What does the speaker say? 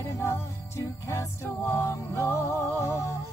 Enough to cast a warm glow.